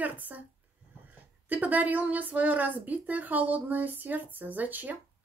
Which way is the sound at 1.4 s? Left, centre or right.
Right.